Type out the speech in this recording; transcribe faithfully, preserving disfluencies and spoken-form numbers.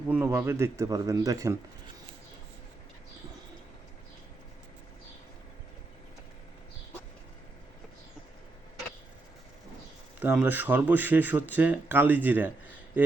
পূর্ণভাবে দেখতে পারবেন। দেখেন, তো আমরা সর্বশেষ হচ্ছে কালিজিরা।